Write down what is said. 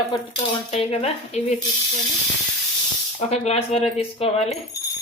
పొట్టుతో ఉంటాయి కదా, ఇవి తీసుకొని ఒక గ్లాస్ వరకు తీసుకోవాలి.